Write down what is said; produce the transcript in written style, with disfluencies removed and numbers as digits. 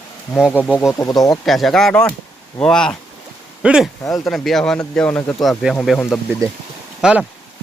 મોગો બોગો તો બધો ઓકે છે કા ડોન? વાહ, હીડી હાલ, તને બેહવા નથી દેવાનો કે તું આ ભેહું બેહું દબી દે. હાલ.